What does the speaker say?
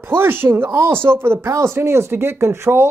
Pushing also for the Palestinians to get control